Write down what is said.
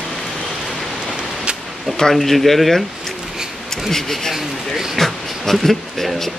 What kind did you get again? Fucking fail.